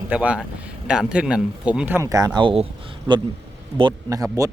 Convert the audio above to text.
แต่ว่าด้านเทิงนั้นผมทำการเอารถบดนะครับบด